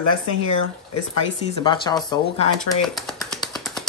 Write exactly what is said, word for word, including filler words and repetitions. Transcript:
Lesson here is Pisces about y'all soul contract.